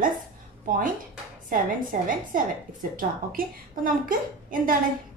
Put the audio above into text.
Plus 0.777 etcetera. Okay, അപ്പോൾ നമുക്ക് എന്താണ്?